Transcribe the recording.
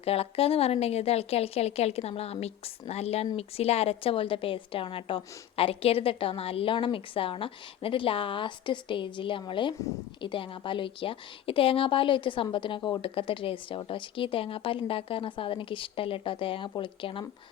ഇളക്കുക എന്ന് പറഞ്ഞിട്ടുണ്ടെങ്കിൽ ഇത് ഇളക്കി ഇളക്കി ഇളക്കി ഇളക്കി നമ്മൾ ആ നല്ല മിക്സിയിൽ അരച്ച പോലത്തെ പേസ്റ്റ് ആവണം കേട്ടോ. അരയ്ക്കരുത് കേട്ടോ, നല്ലോണം മിക്സ് ആവണം. എന്നിട്ട് ലാസ്റ്റ് സ്റ്റേജിൽ നമ്മൾ ഈ തേങ്ങാപ്പാൽ ഒഴിക്കുക. ഈ തേങ്ങാപ്പാൽ ഒഴിച്ച സംഭവത്തിനൊക്കെ ഒടുക്കത്തെ ടേസ്റ്റ് ആവും കേട്ടോ. പക്ഷേ ഈ തേങ്ങാപ്പാൽ ഉണ്ടാക്കുക പറഞ്ഞ സാധനം എനിക്ക് ഇഷ്ടമല്ല കേട്ടോ. തേങ്ങ പൊളിക്കണം.